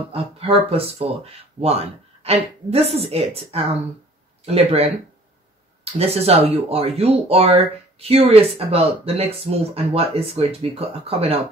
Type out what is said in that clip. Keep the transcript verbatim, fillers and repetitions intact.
A purposeful one. And this is it, um, Libran. This is how you are. You are curious about the next move and what is going to be co- coming up.